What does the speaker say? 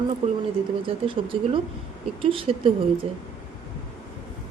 পরিমাণে দিতে হবে যাতে সবজিগুলো একটু সেদ্ধ হয়ে যায়।